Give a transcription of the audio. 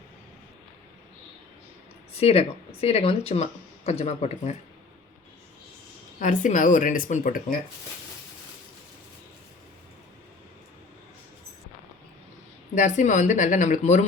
சீரகம் வந்து சும்மா கொஞ்சமாக போட்டுக்கோங்க. அரிசி மாவு ஒரு 2 ஸ்பூன் போட்டுக்கோங்க. இந்த அரிசி மாவு வந்து நல்லா நம்மளுக்கு மொறு.